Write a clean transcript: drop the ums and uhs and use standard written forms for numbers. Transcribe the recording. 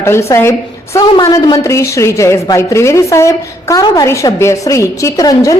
પટેલ સાહેબ, સહમાનદ મંત્રી શ્રી જયેશભાઈ ત્રિવેદી સાહેબ, કારોબારી સભ્ય શ્રી ચિત્તરંજન.